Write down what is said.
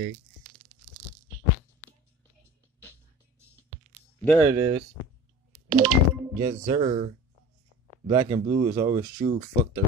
There it is. Yes, sir. Black and blue is always true. Fuck the